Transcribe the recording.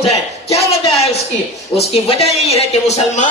है। क्या वजह है उसकी? उसकी वजह यही है कि मुसलमान।